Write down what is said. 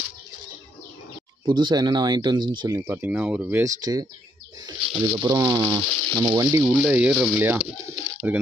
புதுசாக என்னென்ன வாங்கிட்டு வந்துச்சுன்னு சொல்லி பார்த்தீங்கன்னா, ஒரு வேஸ்ட்டு, அதுக்கப்புறம் நம்ம வண்டி உள்ளே ஏறுறோம் இல்லையா, அதுக்கு.